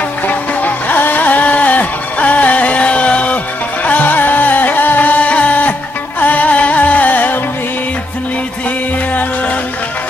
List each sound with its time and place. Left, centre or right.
0.6 s music: left